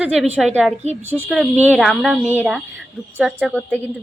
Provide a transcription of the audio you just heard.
যে বিষয়টা আর কি, বিশেষ করে মেয়েরা, আমরা মেয়েরা রূপচর্চা করতে কিন্তু।